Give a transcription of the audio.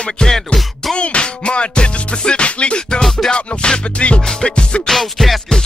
Candle. Boom! My intention specifically, thugged out, no sympathy. Pictures of closed caskets.